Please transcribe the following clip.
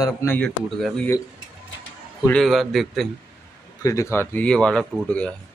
अपना ये टूट गया, अभी ये खुलेगा देखते हैं फिर दिखाते हैं। ये वाला टूट गया है।